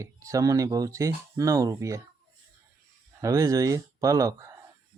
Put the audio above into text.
સામાન્ય ભાવ છે 9 રૂપિયા. હવે જોઈએ પાલક.